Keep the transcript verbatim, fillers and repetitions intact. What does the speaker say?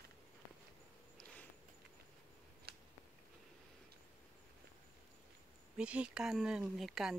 วิธีการหนึ่งในการ